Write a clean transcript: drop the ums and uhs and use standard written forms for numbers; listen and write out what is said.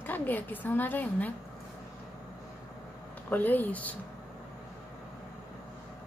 Caguei aqui, senão não era eu, né? Olha isso.